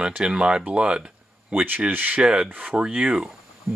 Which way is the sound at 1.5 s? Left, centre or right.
Right.